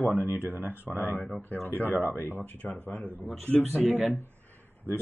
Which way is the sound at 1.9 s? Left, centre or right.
Right.